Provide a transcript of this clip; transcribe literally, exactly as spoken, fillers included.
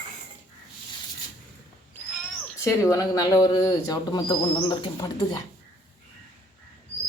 சரி, உனக்கு நல்ல ஒரு சவுட்டு மத்தை கொண்டு வந்திருக்கேன், படுத்துக்க.